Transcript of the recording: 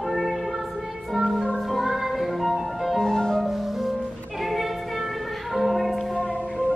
It's almost 1. Internet's down and my homework's done.